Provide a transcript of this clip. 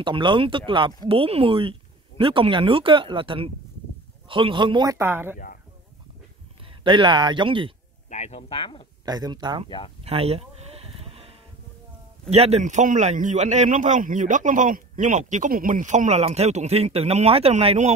Tầm lớn tức là 40, nếu công nhà nước á, là thành hơn 4 hecta đó. Đây là giống gì? Đài Thơm 8. Đài Thơm 8. Dạ. Hay á. Gia đình Phong là nhiều anh em lắm phải không? Nhiều đất lắm phải không? Nhưng mà chỉ có một mình Phong là làm theo Thuận Thiên từ năm ngoái tới năm nay đúng không?